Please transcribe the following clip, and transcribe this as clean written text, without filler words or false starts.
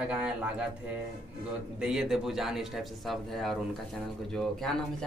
गाए लागत है दे देबू जान, इस टाइप से शब्द है। और उनका चैनल को जो क्या नाम है?